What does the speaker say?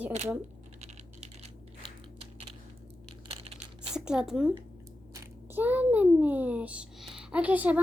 Diyorum. Sıkladım. Gelmemiş. Arkadaşlar, ben